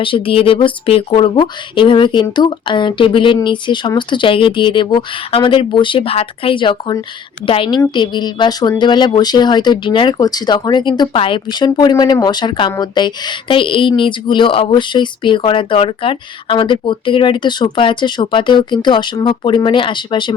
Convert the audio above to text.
দিয়ে দেবো, স্প্রে করব। এইভাবে কিন্তু টেবিলের নিচে সমস্ত জায়গায় দিয়ে দেবো। আমাদের বসে ভাত খাই যখন ডাইনিং টেবিল বা সন্ধেবেলা বসে হয়তো ডিনার করছি, তখনও কিন্তু পায়ে ভীষণ পরিমাণে মশার কামড় দেয়। তাই এই নিচগুলো অবশ্যই স্প্রে করা দরকার। আমাদের প্রত্যেকের বাড়িতে সোফা আছে, সোফাতেও কিন্তু অসম্ভব পরিমাণে আশেপাশে।